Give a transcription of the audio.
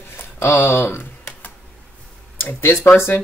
If this person